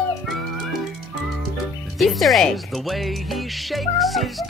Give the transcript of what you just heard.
Easter egg. This is the way he shakes his